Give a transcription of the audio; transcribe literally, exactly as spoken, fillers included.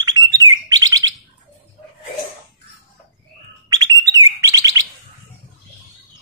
(no speech)